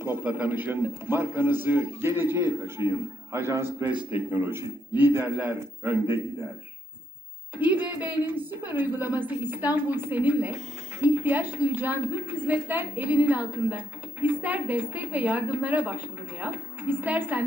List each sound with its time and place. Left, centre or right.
0.3 s a woman's voice: centre
7.5 s a woman's voice: right